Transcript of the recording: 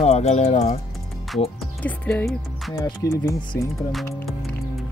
Ó, galera, ó. Que estranho. É, acho que ele vem sem pra não.